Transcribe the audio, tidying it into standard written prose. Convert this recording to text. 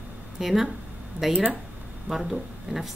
هنا دايرة برضو بنفس.